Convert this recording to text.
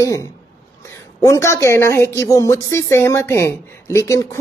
हैं। उनका कहना है कि वो मुझसे सहमत हैं, लेकिन।